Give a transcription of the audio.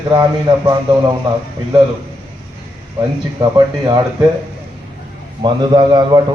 గ్రామీణ ప్రాంతంలో ఉన్న పిల్లలు మంచి కబడ్డీ ఆడితే మందు తాగే అలవాటు.